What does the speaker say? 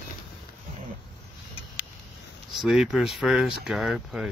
Sleeper's first garpike.